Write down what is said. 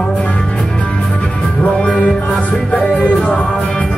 Rolling in my sweet baby's arms.